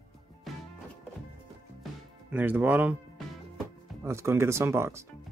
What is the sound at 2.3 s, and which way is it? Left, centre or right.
Speech, centre.